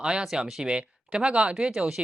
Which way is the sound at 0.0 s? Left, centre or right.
Centre.